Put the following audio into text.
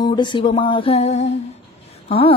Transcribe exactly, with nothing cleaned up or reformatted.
சிவமாக.